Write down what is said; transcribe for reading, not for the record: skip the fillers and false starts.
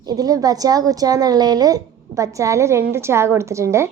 ഇതിൽ ബച്ചാ കുച്ചാ എന്നുള്ളതിൽ ബച്ചാൽ 2 ചാ കൊടുത്തിട്ടുണ്ട്.